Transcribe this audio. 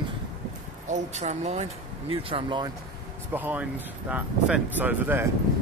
Old tram line, new tram line is behind that fence over there.